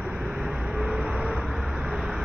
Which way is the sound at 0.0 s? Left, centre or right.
Right.